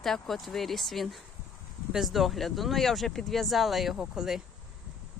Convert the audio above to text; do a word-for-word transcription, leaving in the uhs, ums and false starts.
Так от виріс він без догляду. Ну, я вже підв'язала його, коли.